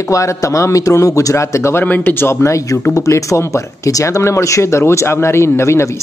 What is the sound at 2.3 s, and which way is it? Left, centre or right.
Speech, left.